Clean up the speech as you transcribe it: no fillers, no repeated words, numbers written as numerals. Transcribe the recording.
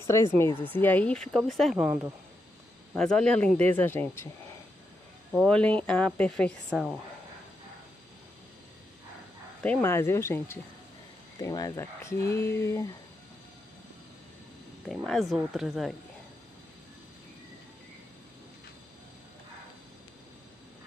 3 meses. E aí fica observando. Mas olha a lindeza, gente. Olhem a perfeição. Tem mais, viu, gente? Tem mais aqui. Tem mais outras aí.